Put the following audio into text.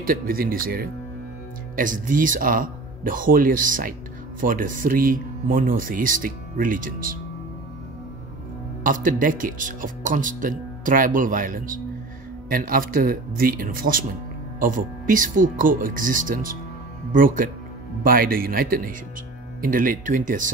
Within this area, as these are the holiest site for the three monotheistic religions. After decades of constant tribal violence and after the enforcement of a peaceful coexistence brokered by the United Nations in the late 20th